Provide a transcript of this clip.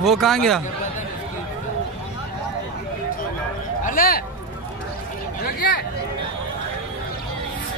वो कहाँ गया?